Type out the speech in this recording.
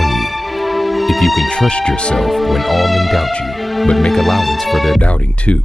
You. If you can trust yourself when all men doubt you, but make allowance for their doubting too.